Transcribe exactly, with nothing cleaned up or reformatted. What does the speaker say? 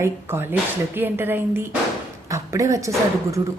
కాలేజ్లోకి enter అయింది. అప్పుడే వచ్చేసాడు గురుడు.